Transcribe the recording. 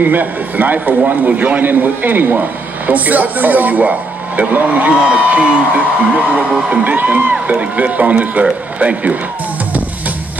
Methods. And I, for one, will join in with anyone. Don't care what color you are, as long as you want to change this miserable condition that exists on this earth. Thank you.